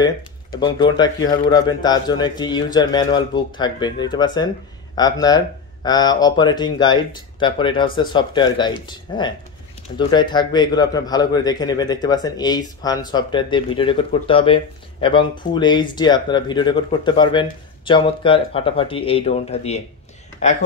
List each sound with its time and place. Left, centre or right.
0.0 s a man's voice: centre